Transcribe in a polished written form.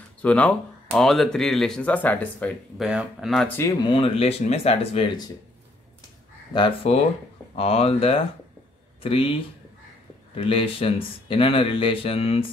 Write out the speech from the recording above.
So now all the three relations are satisfied. இப்போ என்னாச்சு? மூணு ரிலேஷனுமே சாட்டிஸ்ஃபை ஆயிடுச்சு. Therefore all the three relations, என்னென்ன ரிலேஷன்ஸ்?